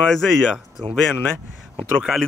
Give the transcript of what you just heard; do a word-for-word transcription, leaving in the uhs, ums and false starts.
Nós aí, ó. Estão vendo, né? Vamos trocar ali.